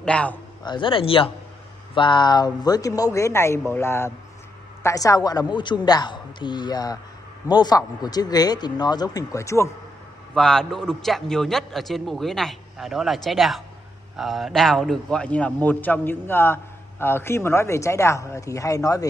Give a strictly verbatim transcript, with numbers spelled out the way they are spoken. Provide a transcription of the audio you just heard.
Đào rất là nhiều. Và với cái mẫu ghế này bảo là tại sao gọi là mẫu chuông đào thì uh, mô phỏng của chiếc ghế thì nó giống hình quả chuông, và độ đục chạm nhiều nhất ở trên bộ ghế này à, đó là trái đào. À, đào được gọi như là một trong những à, à, khi mà nói về trái đào thì hay nói về.